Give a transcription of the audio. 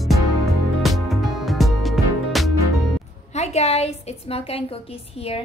Hi guys, it's Melca and Cookies here.